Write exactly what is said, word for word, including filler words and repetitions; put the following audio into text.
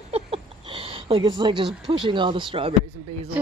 Like it's like just pushing all the strawberries and basil.